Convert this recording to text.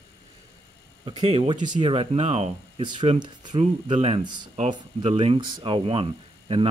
Okay, what you see here right now is filmed through the lens of the Lynx R1. And